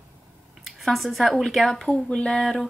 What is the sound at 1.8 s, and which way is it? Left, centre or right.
Speech, left.